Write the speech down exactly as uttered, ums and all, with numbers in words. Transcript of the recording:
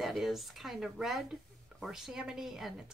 That is kind of red or salmony, and it's